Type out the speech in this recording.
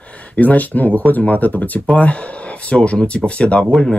И, значит, ну, выходим мы от этого типа, все уже, ну, типа, все довольны.